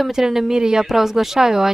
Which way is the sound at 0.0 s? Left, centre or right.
Centre.